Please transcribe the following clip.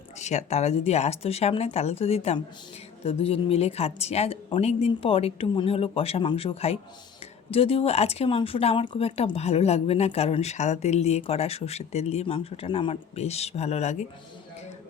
তারা যদি আসতো সামনে তাহলে তো দিতাম। তো দুজন মিলে খাচ্ছি। আর অনেক দিন পর একটু মনে হলো কষা মাংস খাই। যদিও আজকে মাংসটা আমার খুব একটা ভালো লাগবে না, কারণ সাদা তেল দিয়ে করা, সর্ষের তেল দিয়ে মাংসটা না আমার বেশ ভালো লাগে।